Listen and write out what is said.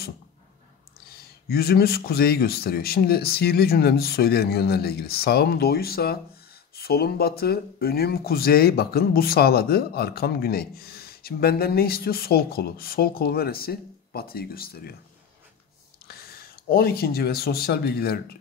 Yüzümüz kuzeyi gösteriyor. Şimdi sihirli cümlemizi söyleyelim yönlerle ilgili. Sağım doğuysa solum batı, önüm kuzey. Bakın bu sağladı, arkam güney. Şimdi benden ne istiyor? Sol kolu. Sol kolu neresi? Batıyı gösteriyor. 12. ve sosyal bilgiler.